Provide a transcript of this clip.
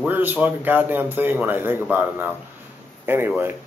Weirdest fucking goddamn thing when I think about it now. Anyway.